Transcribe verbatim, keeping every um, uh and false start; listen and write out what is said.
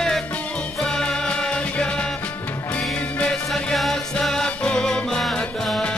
Κουφάρια της Μεσαριάς τα κόμματα.